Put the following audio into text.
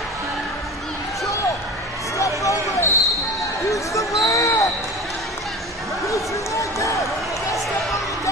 Joel, step over it. Use the ramp. Use your leg there. You gotta step over.